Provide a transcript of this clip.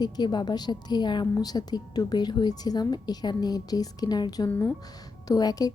থেকে বাবার সাথে আর আম্মুর সাথে একটু বের হয়েছিলাম এখানে ড্রেস কেনার জন্য। তো এক এক।